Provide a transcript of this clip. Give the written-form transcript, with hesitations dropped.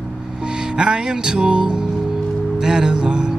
I am told that a lot.